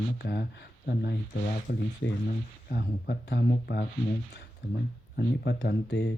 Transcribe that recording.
Sannayhitvā baliṃ senaṃ rāhubhaddamupāgamuṃ, samayodāni bhaddante